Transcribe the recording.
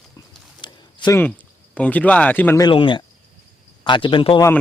ซึ่งผมคิดว่าที่มันไม่ลงเนี่ย อาจจะเป็นเพราะว่ามัน